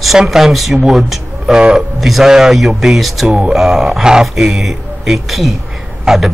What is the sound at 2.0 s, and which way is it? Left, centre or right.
Speech, centre.